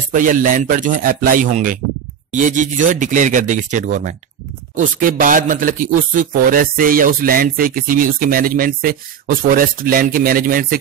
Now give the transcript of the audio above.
पर या लैंड पर जो है अप्लाई होंगे। ये चीज जो है डिक्लेयर कर देगी स्टेट गवर्नमेंट। उसके बाद मतलब कि उस फॉरेस्ट से या उस लैंड से, किसी भी उसके मैनेजमेंट से, उस फॉरेस्ट लैंड के मैनेजमेंट से।